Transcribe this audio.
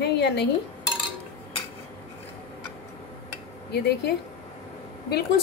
हैं या नहीं। ये देखिए बिल्कुल।